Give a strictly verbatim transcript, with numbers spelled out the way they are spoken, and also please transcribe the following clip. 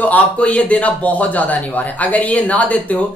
तो आपको ये देना बहुत ज्यादा अनिवार्य है। अगर ये ना देते हो।